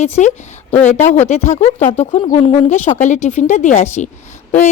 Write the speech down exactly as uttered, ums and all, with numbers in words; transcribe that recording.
তো এটা হতে থাকুক, ততক্ষণ গুনগুনকে সকালে টিফিনটা দিয়ে আসি। তো।